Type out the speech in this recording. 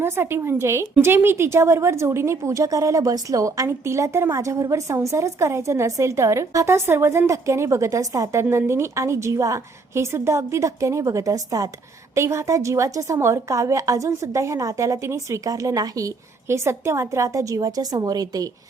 कोणासाठी म्हणजे म्हणजे मी तिच्याबरोबर जोडीने पूजा करायला बसलो आणि तिला तर माझ्याबरोबर संसारच करायचा नसेल तर? आता सर्वजण धक्क्याने बघत असतात, तर नंदिनी आणि जीवा हे सुद्धा अगदी धक्क्याने बघत असतात. तेव्हा आता जीवाच्या समोर काव्या अजून सुद्धा ह्या नात्याला तिने स्वीकारलं नाही हे सत्य मात्र आता जीवाच्या समोर येते.